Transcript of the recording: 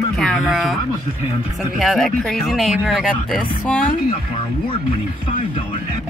Camera. Since we have that crazy neighbor, I got this one.